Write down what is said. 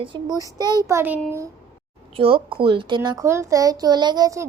বুঝতেই পারিনি। চোখ খুলতে না খুলতে চলে গেছি।